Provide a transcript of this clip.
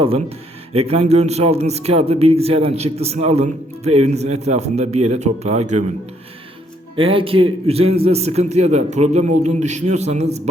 Alın. Ekran görüntüsü aldığınız kağıdı bilgisayardan çıktısını alın ve evinizin etrafında bir yere toprağa gömün. Eğer ki üzerinizde sıkıntı ya da problem olduğunu düşünüyorsanız.